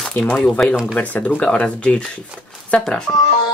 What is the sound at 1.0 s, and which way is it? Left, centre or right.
Speech, left.